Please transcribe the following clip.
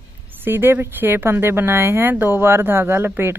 सीधे 6 फंदे बनाए हैं, 2 बार धागा लपेट।